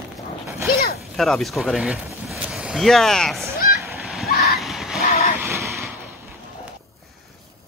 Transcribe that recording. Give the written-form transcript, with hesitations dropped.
खैर अब इसको करेंगे। यस।